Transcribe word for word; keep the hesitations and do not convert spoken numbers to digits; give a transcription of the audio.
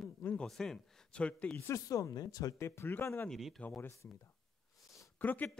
것은 절대 있을 수 없는, 절대 불가능한 일이 되어버렸습니다. 그렇기